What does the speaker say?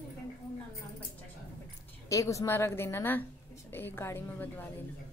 एक उसमें रख देना ना, एक गाड़ी में बदवा देना।